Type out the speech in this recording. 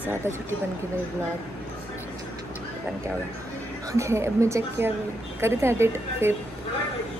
ज़्यादा झूठी बन के मेरे व्लॉग, पता नहीं क्या होगा। ओके, अब मैं चेक किया करी था एडिट, फिर।